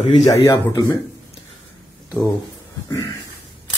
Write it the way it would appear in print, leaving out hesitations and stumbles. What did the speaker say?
कभी भी जाइए आप होटल में तो।